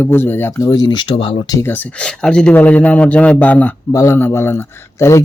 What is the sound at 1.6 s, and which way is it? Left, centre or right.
Speech, left.